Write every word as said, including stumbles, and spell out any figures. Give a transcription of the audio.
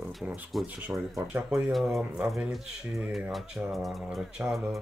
cunoscuți și așa mai departe. Și apoi a venit și acea răceală.